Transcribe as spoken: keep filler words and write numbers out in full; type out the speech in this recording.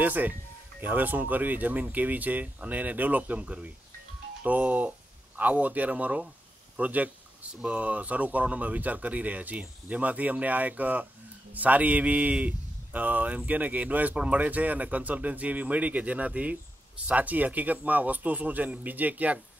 દેશે કે હવે શું કરવી, જમીન કેવી છે અને એને ડેવલપ કેમ કરવી. તો આવો અત્યારે અમારો પ્રોજેક્ટ શરૂ કરવાનો અમે વિચાર કરી રહ્યા છીએ, જેમાંથી અમને આ એક સારી એવી એમ કે ને કે એડવાઇસ પણ મળે છે અને કન્સલ્ટન્સી એવી મળી કે જેનાથી સાચી હકીકતમાં વસ્તુ શું છે અને બીજે ક્યાંક.